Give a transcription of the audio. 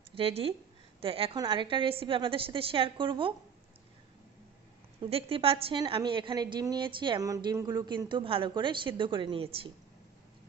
Ready. তো এখন আরেকটা রেসিপি আপনাদের সাথে শেয়ার করব। দেখতে পাচ্ছেন আমি এখানে ডিম নিয়েছি, এমন ডিমগুলো কিন্তু ভালো করে সিদ্ধ করে নিয়েছি।